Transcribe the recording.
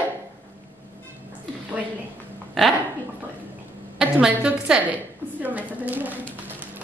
Io porto L. Eh? Io porto L. E tu mi hai detto XL? Sì, l'ho messa per L.